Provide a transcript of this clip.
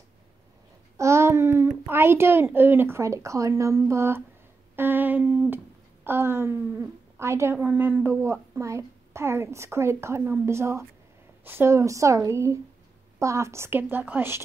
I don't own a credit card number, and I don't remember what my parents' credit card numbers are. So sorry, but I have to skip that question.